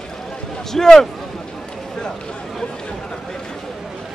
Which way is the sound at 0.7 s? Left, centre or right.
Centre.